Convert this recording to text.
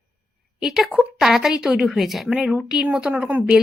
এটা খুব তাড়াতাড়ি তৈরি হয়ে যায়, মানে রুটির মতন ওরকম।